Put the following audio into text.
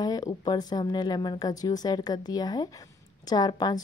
है। ऊपर से हमने लेमन का जूस ऐड कर दिया है। 4-5।